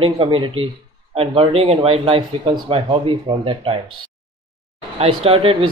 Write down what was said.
Community, and birding and wildlife becomes my hobby from that times. I started.